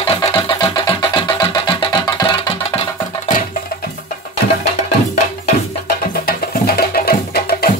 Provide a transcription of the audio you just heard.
(no speech)